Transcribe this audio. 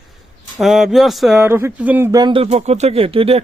Viewers, Rafiq pigeon ব্র্যান্ডের পক্ষ থেকে টেডি।